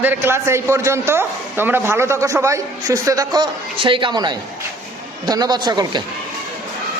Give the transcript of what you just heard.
আমাদের ক্লাস এই পর্যন্ত। তোমরা ভালো থাকো সবাই, সুস্থ থাকো, সেই কামনায়। ধন্যবাদ সকলকে।